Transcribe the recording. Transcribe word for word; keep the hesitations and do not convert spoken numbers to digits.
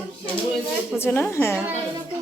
বুঝো না? হ্যাঁ।